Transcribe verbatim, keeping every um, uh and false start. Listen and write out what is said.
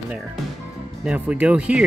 There. Now if we go here,